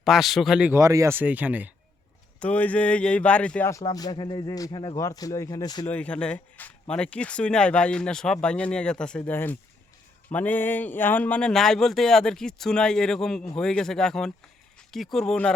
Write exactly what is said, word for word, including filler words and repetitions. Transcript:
পাঁচশো খালি ঘরই আছে এইখানে। তো ওই যে এই বাড়িতে আসলাম, দেখেন এই যে এখানে ঘর ছিল, এখানে ছিল, এখানে মানে কিচ্ছুই নাই ভাই, এনে সব ভাঙিয়ে নিয়ে গেছে দেখেন। মানে এখন মানে নাই বলতে এদের কিচ্ছু নাই, এরকম হয়ে গেছে। এখন কি করবো ওনারা?